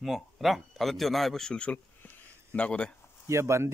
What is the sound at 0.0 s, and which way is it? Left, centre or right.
A man's voice, centre.